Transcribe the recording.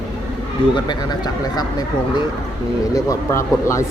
อยู่กันเป็นอาณาจักรเลยครับในโพรงนี้นี่เรียกว่าปรากฏลาย